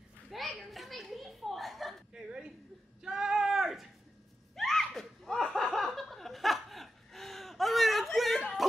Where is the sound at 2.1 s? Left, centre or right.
Centre.